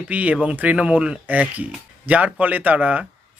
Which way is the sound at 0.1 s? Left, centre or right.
Right.